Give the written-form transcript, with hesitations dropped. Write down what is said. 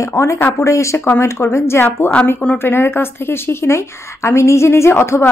অনেক আপুরা এসে কমেন্ট করবেন যে আপু আমি কোনো ট্রেনারের কাছ থেকে শিখি নাই, আমি নিজে নিজে অথবা